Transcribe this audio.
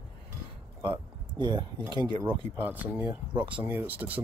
But yeah, you can get rocky parts in there, rocks in there that sticks in.